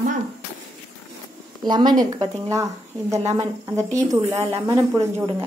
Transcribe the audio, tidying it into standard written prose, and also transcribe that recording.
Lemon இருக்குது பார்த்தீங்களா, இந்த லெமன் அந்த டீ தூளில் லெமனை புழிஞ்சு விடுங்க.